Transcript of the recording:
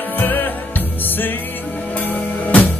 Ever seen.